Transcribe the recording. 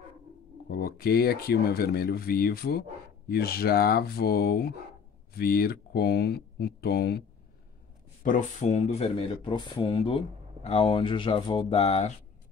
Coloquei aqui o meu vermelho vivo e já vou vir com um tom profundo, vermelho profundo, aonde eu já vou dar.